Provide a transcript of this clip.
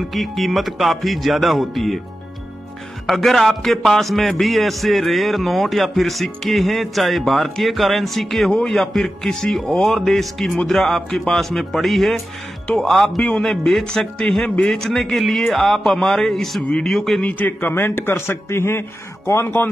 उनकी कीमत काफी ज्यादा होती है। अगर आपके पास में भी ऐसे रेयर नोट या फिर सिक्के हैं, चाहे भारतीय करेंसी के हो या फिर किसी और देश की मुद्रा आपके पास में पड़ी है, तो आप भी उन्हें बेच सकते हैं। बेचने के लिए आप हमारे इस वीडियो के नीचे कमेंट कर सकते हैं कौन कौन।